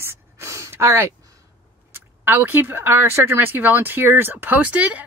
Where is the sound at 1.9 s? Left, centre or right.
Right.